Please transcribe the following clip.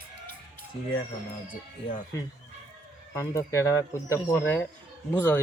চিড়িয়াখানা ইয়া। ফান্দ কেডা কুদ্দা পরে বুঝা।